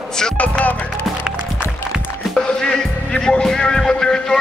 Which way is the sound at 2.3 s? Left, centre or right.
Centre.